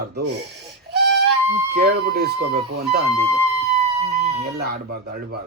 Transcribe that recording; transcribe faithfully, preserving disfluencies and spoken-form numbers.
ಅದು ಕೇಳ್ಬಿಟ್ಟು ಇಸ್ಕೋಬೇಕು ಅಂತ ಅಂದಿದ್ದು. ಹಂಗೆಲ್ಲ ಆಡಬಾರ್ದು, ಅಳ್ಬಾರ್ದು.